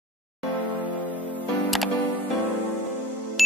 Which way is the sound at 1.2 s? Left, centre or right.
Left.